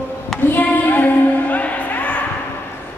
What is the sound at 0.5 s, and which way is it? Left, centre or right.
Music, left.